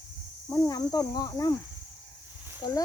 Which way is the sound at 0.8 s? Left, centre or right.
Left.